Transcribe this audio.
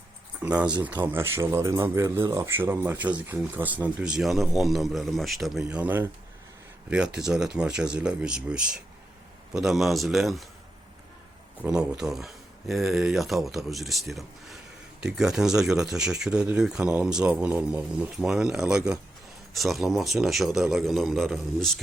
Mənzil tam əşyaları ilə verilir. Abşeron Mərkəzi Klinikasının düz yanı, 10 nömrəli məktəbin yanı, Riyad Ticarət Mərkəzi ilə üzbüz. Bu da mənzilin qonaq otağı, yataq otağı, üzr istəyirəm. Diqqətinizə görə təşəkkür edirik. Kanalımıza abunə olmağı unutmayın. Əlaqə saxlamaq üçün aşağıda əlaqə nömrələrimiz.